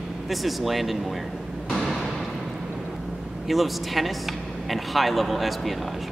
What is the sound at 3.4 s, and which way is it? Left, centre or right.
Speech, centre.